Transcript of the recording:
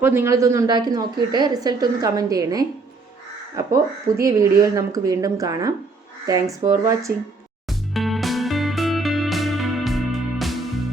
അപ്പോൾ നിങ്ങളിതൊന്ന് ഉണ്ടാക്കി നോക്കിയിട്ട് റിസൾട്ട് ഒന്ന് കമൻറ്റ് ചെയ്യണേ. അപ്പോൾ പുതിയ വീഡിയോയിൽ നമുക്ക് വീണ്ടും കാണാം. Thanks for watching.